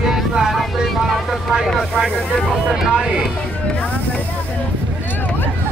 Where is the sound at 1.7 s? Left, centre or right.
Centre.